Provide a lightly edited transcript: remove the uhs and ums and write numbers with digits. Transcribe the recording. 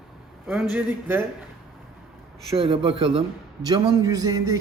Öncelikle şöyle bakalım. Camın yüzeyinde